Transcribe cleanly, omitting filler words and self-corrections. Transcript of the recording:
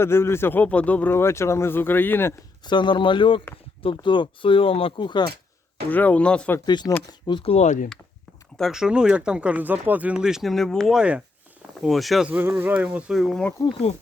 Дивлюся, хопа, доброго вечора, ми з України, все нормальок. Тобто соєва макуха вже у нас фактично у складі. Так що, ну, як там кажуть, запас він лишнім не буває. О, зараз вигружаємо соєву макуху.